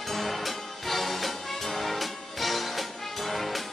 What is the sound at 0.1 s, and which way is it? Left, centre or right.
Music, centre.